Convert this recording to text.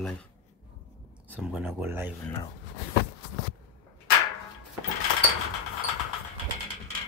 Live. So I'm gonna go live now.